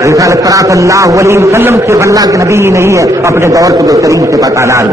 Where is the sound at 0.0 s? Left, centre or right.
Right.